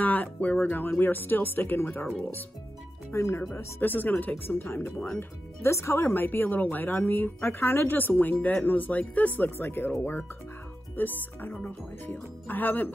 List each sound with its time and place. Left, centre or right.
0.0 s speech: left
0.8 s speech: left
3.1 s speech: left
3.5 s speech: left
4.6 s speech: left
5.6 s speech: left
6.1 s speech: left
9.6 s speech: left